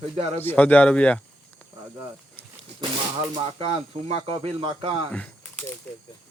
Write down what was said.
Saudi Arabia. Saudi Arabia. Itu mahal makan, summa kafil makan.